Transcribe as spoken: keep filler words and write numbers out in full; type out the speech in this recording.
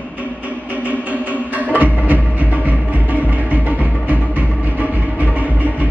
(no speech)